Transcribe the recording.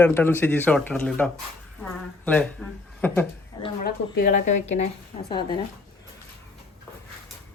Shiji short ഇടല് കേട്ടോ, അല്ലേ? അത് നമ്മളെ കുപ്പികളൊക്കെ വെക്കണേ ആ സാധനം.